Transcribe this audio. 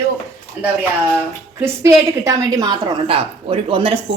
എന്താ പറയുക, ക്രിസ്പി ആയിട്ട് കിട്ടാൻ വേണ്ടി മാത്രമാണ് കേട്ടോ. ഒരു 1.5 സ്പൂൺ.